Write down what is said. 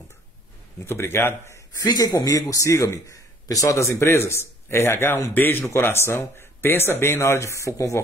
Muito obrigado. Fiquem comigo, sigam-me. Pessoal das empresas, RH, um beijo no coração. Pensa bem na hora de for convocar.